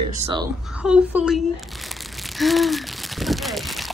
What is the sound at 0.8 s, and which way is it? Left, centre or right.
Speech, centre.